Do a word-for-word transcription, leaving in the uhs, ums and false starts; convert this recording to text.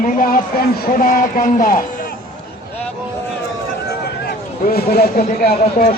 মিলাদ সোনাকান্দা। দূর দূরান্ত থেকে আগত।